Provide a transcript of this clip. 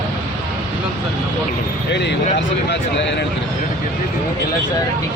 ಹೇಳಿ, ಇವತ್ತು RCB match ಇದೆ, ಏನು ಹೇಳ್ತೀರಿ? ಇಲ್ಲ ಸರ್.